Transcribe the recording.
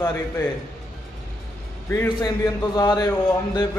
تے پیر سئیں دی انتظار ہے، او آمدے